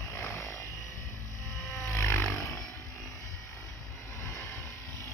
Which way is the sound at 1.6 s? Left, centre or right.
Left.